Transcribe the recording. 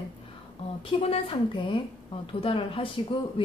피곤한 상태에 도달을 하시고.